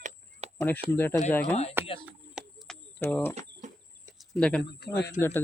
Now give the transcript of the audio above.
অনেক সুন্দর একটা জায়গা। তো দেখেন অনেক সুন্দর একটা।